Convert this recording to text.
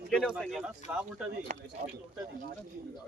Slab ఉంటుంది, ఉంటుంది.